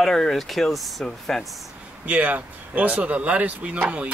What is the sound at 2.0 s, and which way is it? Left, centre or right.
Speech, right.